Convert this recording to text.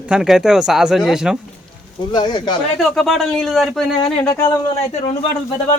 తనకైతే సాహసం చేసినాం. ఇప్పుడైతే ఒక బాటలు నీళ్ళు సరిపోయినాయి కానీ ఎండాకాలంలోనైతే రెండు బాటలు పెద్ద.